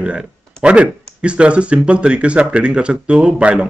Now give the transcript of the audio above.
हो जाएगा। Got it? इस तरह से सिंपल तरीके से आप ट्रेडिंग कर सकते हो बाय लॉन्ग।